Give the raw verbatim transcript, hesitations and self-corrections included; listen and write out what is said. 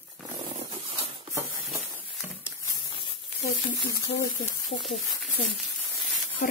Потім із великих покупок.